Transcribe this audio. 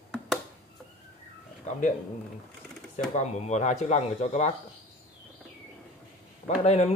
Cắm điện xem qua một hai chức năng để cho các bác. Bác đây là.